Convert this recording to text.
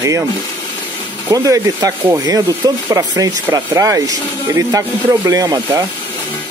Quando ele está correndo tanto para frente e para trás, ele está com problema, tá?